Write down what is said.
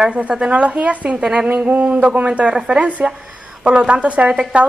Través de esta tecnología sin tener ningún documento de referencia, por lo tanto se ha detectado.